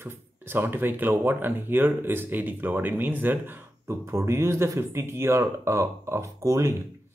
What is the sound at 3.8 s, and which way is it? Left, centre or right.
Speech, right.